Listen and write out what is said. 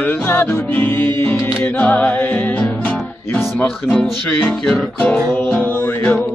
Дубиной и взмахнувши киркою.